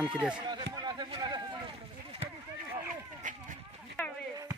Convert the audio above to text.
Kheli ase.